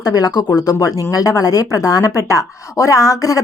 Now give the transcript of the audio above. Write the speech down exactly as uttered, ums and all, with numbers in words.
വിളക്ക് കൊളുത്തുമ്പോൾ നിങ്ങളുടെ വളരെ പ്രധാനപ്പെട്ട ഒരാഗ്രഹ.